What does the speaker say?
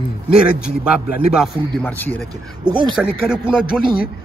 Ne yɛrɛ jeli b'a bila, ne b'a furu démarche yɛrɛ kɛ. O ka fisa ni kare kunna jɔli ye.